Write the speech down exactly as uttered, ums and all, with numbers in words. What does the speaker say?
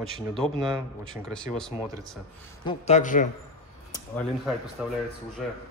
Очень удобно, очень красиво смотрится. Ну, также Linhai поставляется уже.